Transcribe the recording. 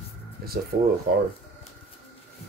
It's a foil card.